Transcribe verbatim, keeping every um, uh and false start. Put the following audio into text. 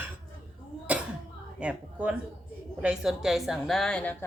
เนี่ยทุกคนผู้ใดสนใจสั่งได้นะคะ